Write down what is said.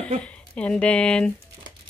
And then,